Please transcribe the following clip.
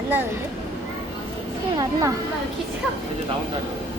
안 나는데? 소리 안 나. 이제 나온다.